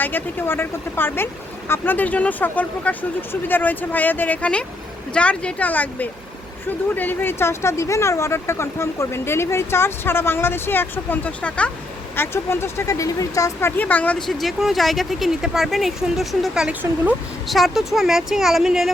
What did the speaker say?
জায়গা থেকে অর্ডার করতে পারবেন। আপনাদের জন্য সকল প্রকার সুযোগ সুবিধা রয়েছে ভাইয়াদের এখানে। যার যেটা লাগবে শুধু ডেলিভারি চার্জটা দিবেন আর অর্ডারটা কনফার্ম করবেন। ডেলিভারি চার্জ সারা বাংলাদেশে 150 টাকা। 150 টাকা ডেলিভারি চার্জ পাঠিয়ে বাংলাদেশের যে কোনো জায়গা থেকে নিতে পারবেন এই সুন্দর সুন্দর কালেকশনগুলো। সার্থ ছোঁয়া ম্যাচিং আলামিন।